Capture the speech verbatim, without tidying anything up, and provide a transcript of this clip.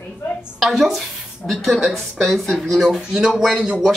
I just became expensive, you know, you know when you wash.